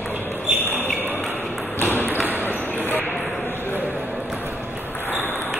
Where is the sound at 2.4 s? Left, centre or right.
Left.